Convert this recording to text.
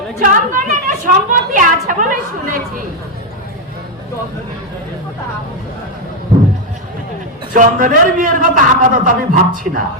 চন্দনের সম্পত্তি আছে বলে শুনেছি। চন্দনের বিয়ের কথা আপাতত আমি ভাবছি না।